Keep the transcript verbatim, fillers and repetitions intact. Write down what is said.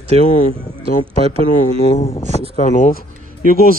Tem um, tem um pipe no, no Fusca novo. E o Golzinho.